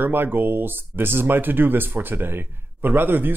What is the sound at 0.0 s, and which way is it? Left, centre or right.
Speech, right.